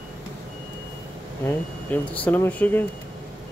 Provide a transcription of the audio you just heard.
Alright, you have the cinnamon sugar.